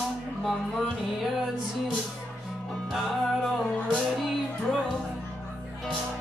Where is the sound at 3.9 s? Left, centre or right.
Centre.